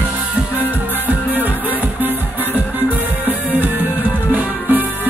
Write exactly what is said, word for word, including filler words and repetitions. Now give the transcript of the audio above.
(no speech)